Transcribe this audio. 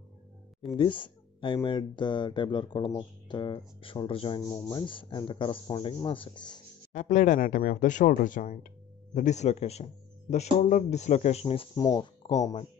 In this, I made the tabular column of the shoulder joint movements and the corresponding muscles. Applied anatomy of the shoulder joint. The dislocation. The shoulder dislocation is more common.